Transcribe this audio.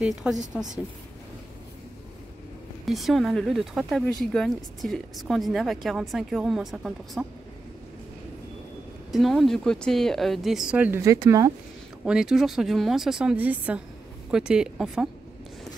Les trois ustensiles. Ici, on a le lot de 3 tables gigognes style scandinave à 45 € moins 50%. Sinon, du côté des soldes vêtements, on est toujours sur du moins 70 côté enfant.